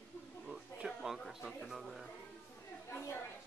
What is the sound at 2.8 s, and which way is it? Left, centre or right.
Speech, left.